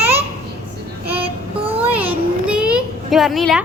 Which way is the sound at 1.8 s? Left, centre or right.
Centre.